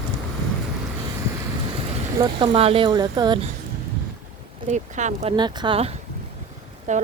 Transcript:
รถก็มาเร็วเหลือเกิน รีบข้ามก่อนนะคะ แต่